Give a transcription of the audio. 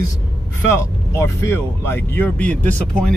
Felt or feel like you're being disappointed.